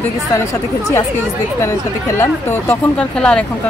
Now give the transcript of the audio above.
উজবেকিস্তানের সাথে খেলছি, আজকে উজবেকিস্তানের সাথে খেললাম। তো তখনকার খেলা আর এখনকার